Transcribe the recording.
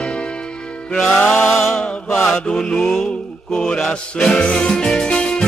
Cravado no coração.